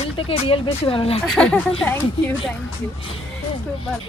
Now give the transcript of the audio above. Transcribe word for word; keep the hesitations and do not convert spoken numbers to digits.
থেকে রিয়েল বেশি ভালো লাগছে। Thank you, thank you, খুব ভালো।